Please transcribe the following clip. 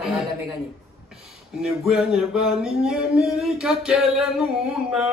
Lamɛn ka ɲɛ. Ne goya ɲɛba ni ɲɛ miiri ka kɛlɛ ninnu na.